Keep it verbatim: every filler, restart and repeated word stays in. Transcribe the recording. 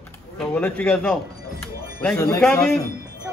So we'll let you guys know. Thank you for coming.